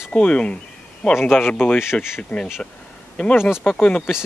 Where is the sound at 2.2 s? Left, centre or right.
Left.